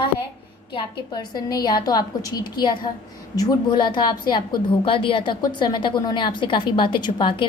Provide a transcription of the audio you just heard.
है कि आपके पर्सन ने या तो आपको चीट किया था, झूठ बोला था आपसे, आपको धोखा दिया था, कुछ समय तक उन्होंने आपसे काफ़ी बातें छुपा के।